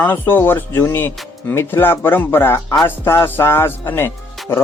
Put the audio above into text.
300 વર્ષ જૂની મિથિલા પરંપરા, આસ્થા, સાહસ અને